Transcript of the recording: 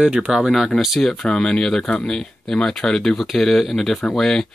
You're probably not going to see it from any other company. They might try to duplicate it in a different way.